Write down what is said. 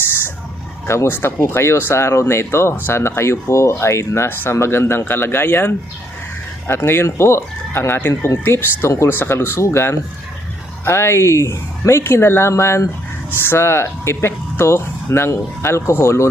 Kamusta po kayo sa araw na ito? Sana kayo po ay nasa magandang kalagayan. At ngayon po, ang atin pong tips tungkol sa kalusugan ay may kinalaman sa epekto ng alkohol o